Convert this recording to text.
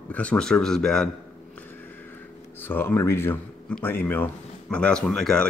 The customer service is bad. So I'm going to read you my email. My last one I got.